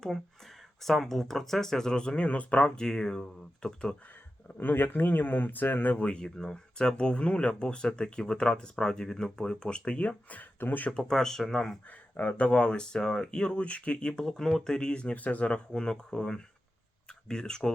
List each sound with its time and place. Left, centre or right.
1.0 s speech: centre; by 2.8 s left
2.8 s speech: centre
4.6 s speech: left
6.0 s speech: left
10.9 s speech: centre
11.9 s speech: left
14.3 s speech: centre; by 15.6 s left
15.7 s speech: centre